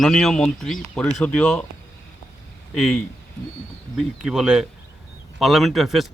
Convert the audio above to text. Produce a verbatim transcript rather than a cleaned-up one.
মাননীয় মন্ত্রী পরিষদীয় এই কি বলে পার্লামেন্টারি অ্যাফেয়ার্স।